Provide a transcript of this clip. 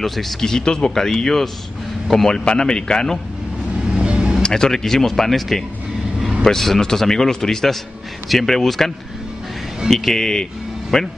Los exquisitos bocadillos como el pan americano, estos riquísimos panes que pues nuestros amigos los turistas siempre buscan y que, bueno,